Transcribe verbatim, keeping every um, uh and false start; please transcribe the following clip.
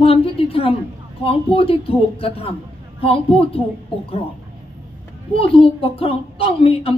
ความยุติธรรมของผู้ที่ถูกกระทำของผู้ถูกปกครอง ผู้ถูกปกครองต้องมีอำ